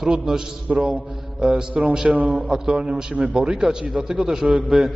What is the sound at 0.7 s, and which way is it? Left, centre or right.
A man's voice, right.